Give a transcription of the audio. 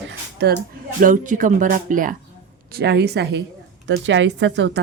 तर ब्लाऊजची कंबर आपल्या 40 आहे, तर 40चा चौथा.